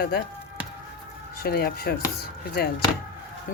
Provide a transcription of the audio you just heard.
Da şöyle yapıyoruz güzelce.